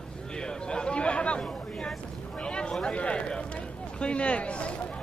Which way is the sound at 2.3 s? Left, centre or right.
Left.